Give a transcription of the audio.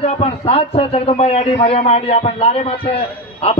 आपण साथ छ, जगदंबा याडी, मर्यामा याडी आपण लारे मा छ।